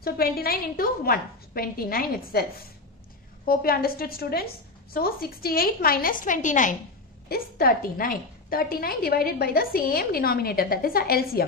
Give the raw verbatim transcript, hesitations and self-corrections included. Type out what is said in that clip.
So twenty-nine into one, twenty-nine itself. Hope you understood, students. So sixty-eight minus twenty-nine is thirty-nine. thirty-nine divided by the same denominator, that is a L C M.